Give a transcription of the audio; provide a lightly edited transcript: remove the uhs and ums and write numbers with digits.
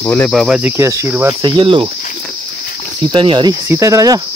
भोले बाबा जी के आशीर्वाद से। ये लो, सीता नहीं आ रही, सीता इधर आ जा।